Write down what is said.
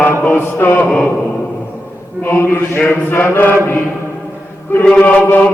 Apostołów, módl się za nami, Królowo.